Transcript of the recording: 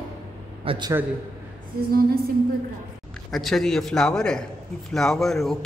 अच्छा जी। This is known as simple craft. अच्छा जी, ये फ्लावर है, ये फ्लावर।